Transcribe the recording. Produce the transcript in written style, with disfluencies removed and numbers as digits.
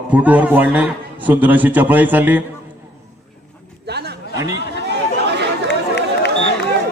Footwork वाढलंय, सुंदर अशी चपळाई चालली आणि.